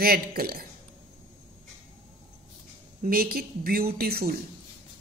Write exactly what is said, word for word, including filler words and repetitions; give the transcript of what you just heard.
Red color. Make it beautiful.